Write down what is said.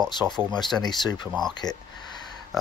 Off almost any supermarket.